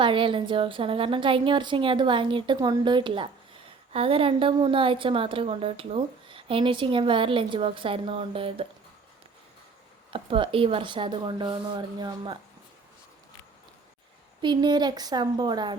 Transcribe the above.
പഴയ ലഞ്ച് ബോക്സാണ്. കാരണം കഴിഞ്ഞ വർഷം ഞാൻ അത് വാങ്ങിയിട്ട് കൊണ്ടുപോയിട്ടില്ല. ആകെ 2-3 ആഴ്ച മാത്രമേ കൊണ്ടുപോയിട്ടുള്ളൂ. അതിനുശേഷം ഞാൻ വേറെ ലഞ്ച് ബോക്സായിരുന്നു കൊണ്ടുപോയത്. അപ്പോൾ ഈ വർഷം അത് കൊണ്ടുപോകുമെന്ന് പറഞ്ഞു അമ്മ. പിന്നെ ഒരു എക്സാം ബോർഡാണ്.